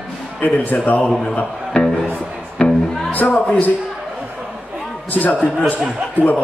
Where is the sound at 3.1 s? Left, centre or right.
Left.